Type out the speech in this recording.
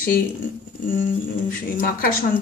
সেই মাখা।